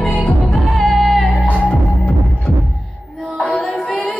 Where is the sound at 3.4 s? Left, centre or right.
Left.